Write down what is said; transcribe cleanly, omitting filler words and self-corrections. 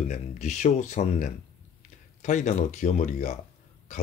年治承3年、平清盛が。